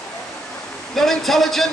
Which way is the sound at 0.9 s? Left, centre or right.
Centre.